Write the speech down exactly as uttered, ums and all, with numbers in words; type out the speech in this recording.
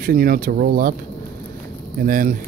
You know, to roll up and then.